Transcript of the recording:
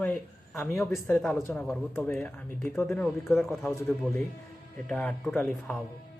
আমিও বিস্তারিত আলোচনা করব, তবে আমি দ্বিতীয় দিনের অভিজ্ঞতার কথাও যদি বলি, এটা টোটালি ফাও।